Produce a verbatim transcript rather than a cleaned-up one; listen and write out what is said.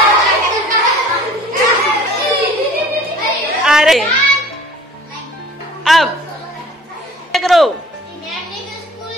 अरे अब करो।